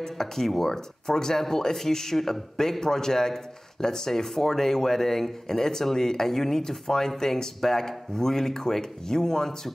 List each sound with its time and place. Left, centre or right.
0.0 s speech: centre